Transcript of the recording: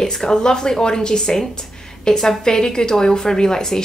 It's got a lovely orangey scent. It's a very good oil for relaxation.